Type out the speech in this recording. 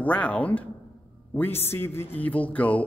Around, we see the evil go